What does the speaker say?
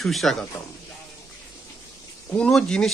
সুস্বাগতম। কোনো জিনিস।